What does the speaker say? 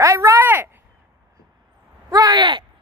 Hey, Riot! Riot!